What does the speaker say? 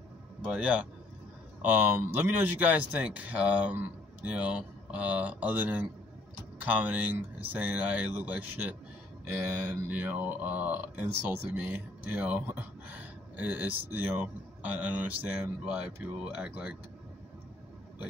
But yeah, let me know what you guys think. You know, other than commenting and saying I look like shit and, you know, insulting me, you know, it's, you know, I don't understand why people act like